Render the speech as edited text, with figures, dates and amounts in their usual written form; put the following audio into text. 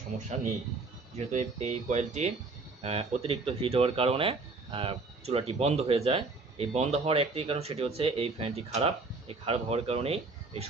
সমস্যা নেই। যেহেতু এই কয়েলটি অতিরিক্ত হিট হওয়ার কারণে চুলাটি বন্ধ হয়ে যায়। এই বন্ধ হওয়ার একটি কারণ, সেটি হচ্ছে এই ফ্যানটি খারাপ। এই খারাপ হওয়ার কারণেই এই।